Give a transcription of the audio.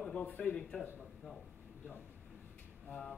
About failing tests, but no, you don't.